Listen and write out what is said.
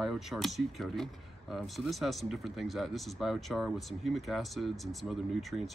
Biochar seed coating. So this has some different things out. This is biochar with some humic acids and some other nutrients.